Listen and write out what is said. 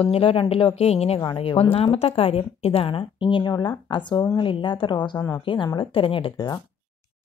ഒന്നിലോ രണ്ടിലോ ഒക്കെ ഇങ്ങനെ കാണുകയുള്ളൂ. ഒന്നാമത്തെ കാര്യം ഇതാണ്, ഇങ്ങനെയുള്ള അസുഖങ്ങളില്ലാത്ത റോസ നോക്കി നമ്മൾ തിരഞ്ഞെടുക്കുക.